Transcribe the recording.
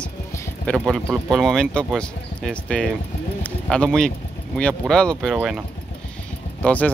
Pero por el momento, pues, ando muy, muy apurado, pero bueno. Entonces.